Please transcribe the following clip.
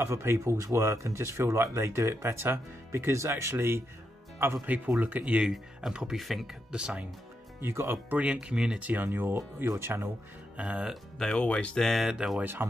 Other people's work and just feel like they do it better, because actually other people look at you and probably think the same. You've got a brilliant community on your channel. They're always there, they're always humble.